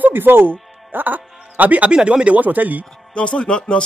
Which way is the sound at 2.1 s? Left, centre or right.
Right.